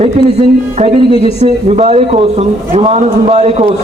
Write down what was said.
Hepinizin Kadir Gecesi mübarek olsun, Cumanız mübarek olsun.